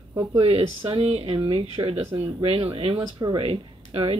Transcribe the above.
Hopefully it's sunny and make sure it doesn't rain on anyone's parade. Alright.